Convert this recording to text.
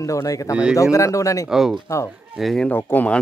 ඕන ඒක තමයි උදව් කරන්න ඕනනේ. ඔව්. ඔව්. ඒ හින්දා ඔක්කොම.